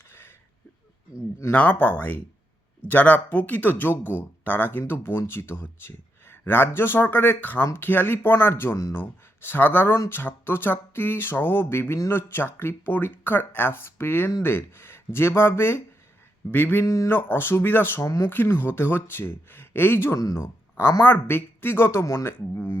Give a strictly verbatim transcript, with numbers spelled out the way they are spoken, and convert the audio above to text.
না পাওয়ায় যারা প্রকৃত যোগ্য তারা কিন্তু বঞ্চিত হচ্ছে। রাজ্য সরকারের খামখেয়ালিপনার জন্য সাধারণ ছাত্রছাত্রী সহ বিভিন্ন চাকরি পরীক্ষার অ্যাসপিরেন্টদের যেভাবে বিভিন্ন অসুবিধার সম্মুখীন হতে হচ্ছে, এই জন্য আমার ব্যক্তিগত মনে।